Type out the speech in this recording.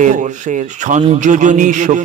সংযোজনী।